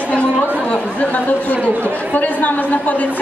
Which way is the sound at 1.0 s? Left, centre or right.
Left.